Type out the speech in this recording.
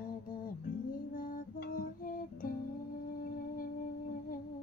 波は燃えて。